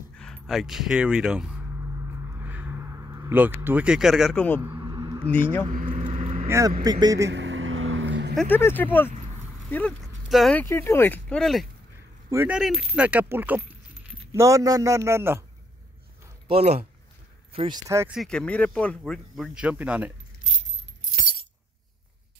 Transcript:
I carried him. Lo tuve que cargar como niño. Yeah, big baby. Vente, Mr. Paul. You look the heck you're doing? Órale. We're not in Acapulco. No, no, no, no, no. Polo. First taxi que mire, Paul. We're jumping on it.